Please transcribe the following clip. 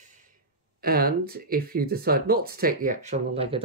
And if you decide not to take the action on the Lego